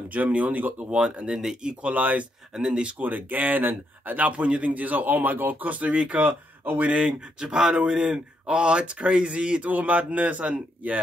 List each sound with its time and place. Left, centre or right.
0.1 s speech: right
0.8 s speech: right
1.3 s speech: centre
1.6 s speech: right
2.5 s speech: right
3.0 s speech: right
6.8 s speech: right
9.7 s speech: right